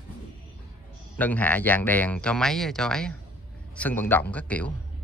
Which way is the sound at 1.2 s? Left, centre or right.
Centre.